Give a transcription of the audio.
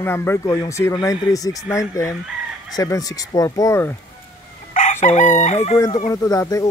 Number ko yung 0936-910-7644. So, naikwento ko na to dati.